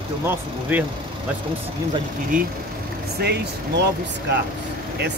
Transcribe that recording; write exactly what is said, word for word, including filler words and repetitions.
O nosso governo, nós conseguimos adquirir seis novos carros.